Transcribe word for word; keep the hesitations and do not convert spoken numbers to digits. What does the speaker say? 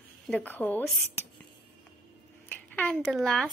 The ghost. And the last.